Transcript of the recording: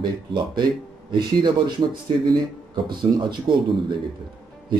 Beytullah Bey, eşiyle barışmak istediğini, kapısının açık olduğunu dile getirdi.